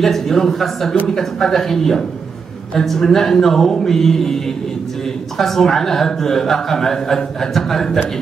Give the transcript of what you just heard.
ديالهم الخاصة بهم اللي كتبقى داخلية. كنتمنى انهم يتقاسموا معنا هاد الأرقام، هاد التقارير الداخلية.